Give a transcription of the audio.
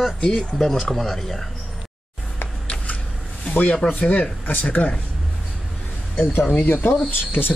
Y vemos cómo lo haría. Voy a proceder a sacar el tornillo Torx, que se